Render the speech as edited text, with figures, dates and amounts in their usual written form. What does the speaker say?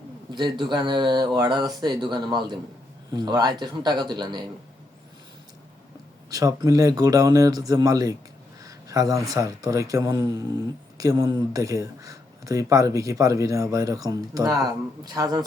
যে দোকানে অর্ডার আছে এই দোকানে মাল দেবো, আবার আইতে সময় টাকা তুলে নিয়ে আমি। সব মিলে গোডাউনের যে মালিক শাহজাহান স্যার তোরে কেমন কেমন দেখে, তুই পারবি কি পারবি না বা এরকম তোর? না, শাহজাহান।